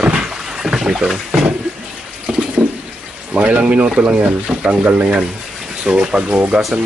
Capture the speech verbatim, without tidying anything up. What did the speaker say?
Ito. Mga ilang minuto lang yan, tanggal na yan. So pag hugasan